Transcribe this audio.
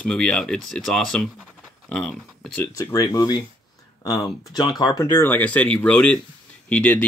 Movie out. It's awesome. It's a great movie. John Carpenter, like I said, he wrote it. He did.